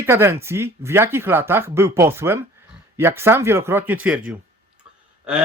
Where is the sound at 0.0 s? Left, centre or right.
Centre.